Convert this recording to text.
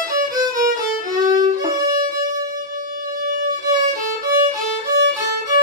(no speech)